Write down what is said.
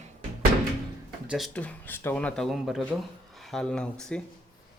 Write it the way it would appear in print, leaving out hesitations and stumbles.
Just ಸ್ಟವ್ನ ತೊಗೊಂಬರೋದು, ಹಾಲನ್ನ ಉಗ್ಸಿ.